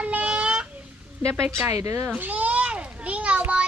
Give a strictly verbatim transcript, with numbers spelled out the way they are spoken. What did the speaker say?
อย่าไปไกลเด้อ ลิงเอาบอ